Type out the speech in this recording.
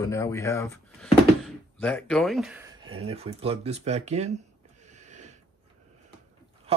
So now we have that going, and if we plug this back in,